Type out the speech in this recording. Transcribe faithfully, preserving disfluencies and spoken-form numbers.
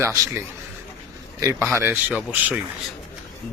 আসলে এই পাহাড়ে এসে অবশ্যই।